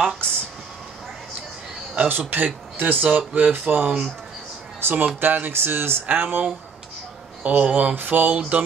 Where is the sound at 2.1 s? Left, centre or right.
Right.